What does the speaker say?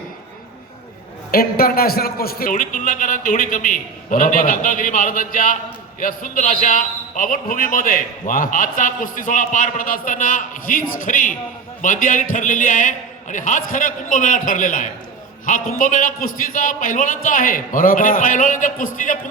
International कुस्ती. तेवढी तुलना करा तेवढी कमी. बरोबर आहे. गंगागिरी महाराजांच्या या सुंदर अशा पावनभूमीमध्ये आजचा कुस्ती सोहळा पार पडत असताना हीच खरी मांदियाळी ठरलेली आहे आणि हाच खरा कुंभमेळा ठरलेला आहे. हा कुंभमेळा कुस्तीचा, पैलवानांचा आहे आणि पैलवानांच्या कुस्तीच्या.